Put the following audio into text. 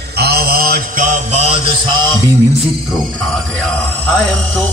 आवाज का बादशाह B Music Pro आ गया। I am तो।